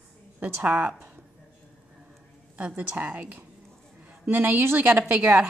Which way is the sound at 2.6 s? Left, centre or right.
Right.